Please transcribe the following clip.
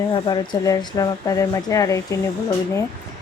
আবারও চলে আসলাম আপনাদের মাঝে আর একটি নিউ ব্লগ নিয়ে।